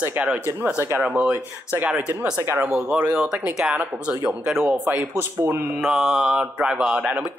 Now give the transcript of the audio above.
CKR9 và CKR10. CKR9 và CKR10 của Audio Technica nó cũng sử dụng cái dual phase push pull driver dynamic.